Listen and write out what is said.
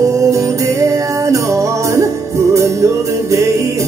Holding on for another day.